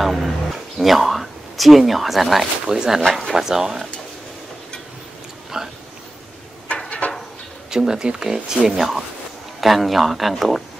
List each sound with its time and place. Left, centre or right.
0.0 s speech: centre
2.6 s speech: centre
3.0 s speech: centre
3.3 s speech: centre
5.5 s a sound: centre
6.7 s a sound: left
7.7 s speech: centre